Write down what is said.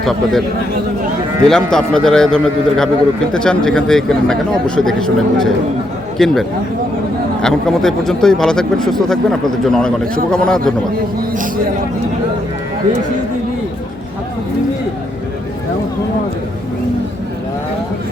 আপনাদের দিলাম। তো আপনারা যারা এ ধরনের দুধের গাভী গরু কিনতে চান, যেখান থেকে কেনেন না কেন অবশ্যই দেখে শুনে বুঝে কিনবেন। এখনকার মতো এই পর্যন্তই। ভালো থাকবেন, সুস্থ থাকবেন। আপনাদের জন্য অনেক অনেক শুভকামনা। ধন্যবাদ। বেশি দিবি, 700 দিবি। এখন শোনো আগে।